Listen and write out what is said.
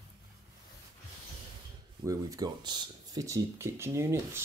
Where we've got fitted kitchen units.